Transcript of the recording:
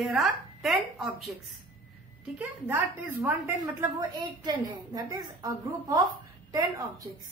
There are 10 objects. ठीक है, that is 1 10, मतलब वो एक 10 है, that is a group of 10 objects.